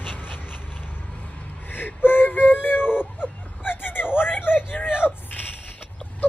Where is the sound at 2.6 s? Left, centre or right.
Left.